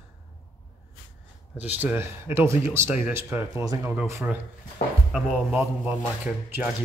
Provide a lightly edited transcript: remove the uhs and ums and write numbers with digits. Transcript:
I don't think it'll stay this purple. I think I'll go for a more modern one, like a Jaguar.